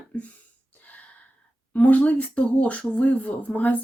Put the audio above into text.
Можливість того, що ви в магазині.